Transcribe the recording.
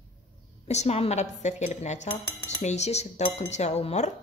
مش معمره بزاف يا البنات باش ما يجيش الذوق نتاعو مر.